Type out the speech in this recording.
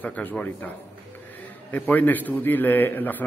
Casualità. E poi ne studi la